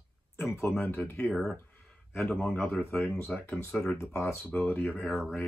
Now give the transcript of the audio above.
implemented here, and among other things that considered the possibility of error